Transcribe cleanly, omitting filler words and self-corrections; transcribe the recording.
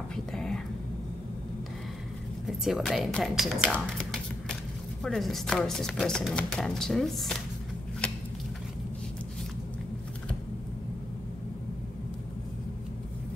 There. Let's see what their intentions are. What is this Taurus, this person intentions?